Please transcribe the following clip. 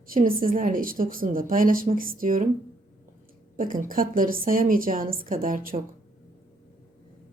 Şimdi sizlerle iç dokusunu da paylaşmak istiyorum. Bakın katları sayamayacağınız kadar çok.